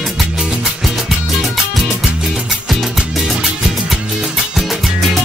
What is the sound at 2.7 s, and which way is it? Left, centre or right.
Music, centre.